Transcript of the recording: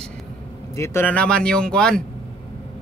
Dito na naman yung kuan.